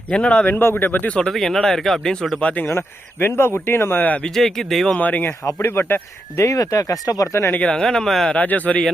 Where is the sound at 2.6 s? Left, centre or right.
Left.